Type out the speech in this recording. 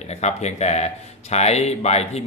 นะครับ เพียงแต่ใช้ใบที่